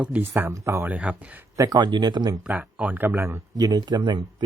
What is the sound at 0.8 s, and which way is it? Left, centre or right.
Speech, centre.